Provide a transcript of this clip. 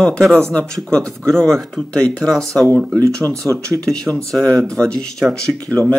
No teraz na przykład w Grołech tutaj trasa licząco 3023 km.